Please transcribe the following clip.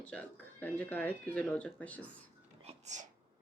Olacak. Bence gayet güzel olacak paşası. Evet.